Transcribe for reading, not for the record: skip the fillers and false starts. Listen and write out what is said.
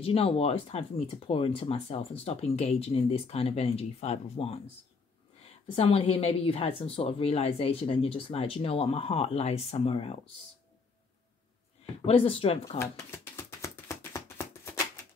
You know what? It's time for me to pour into myself and stop engaging in this kind of energy. Five of Wands. For someone here, maybe you've had some sort of realization and you're just like, you know what? My heart lies somewhere else. What is the Strength card?